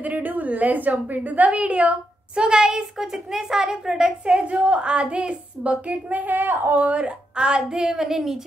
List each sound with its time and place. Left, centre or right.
0.0 s a woman's voice: right; by 4.4 s centre
4.4 s a woman's voice: right
6.7 s speech: right; by 8.4 s centre